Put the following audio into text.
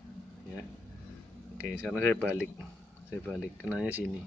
Ya. Oke, sekarang saya balik, kenanya sini.